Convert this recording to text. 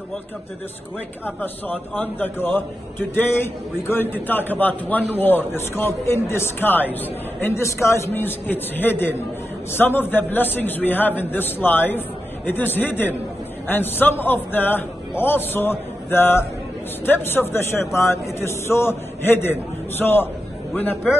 Welcome to this quick episode on the go. Today we're going to talk about one word. It's called in disguise. In disguise means it's hidden. Some of the blessings we have in this life, it is hidden. And some of the also the steps of the shaitan, it is so hidden. So when a person